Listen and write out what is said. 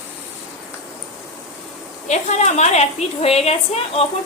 এখানে আমার এক পিঠ হয়ে গেছে, অপর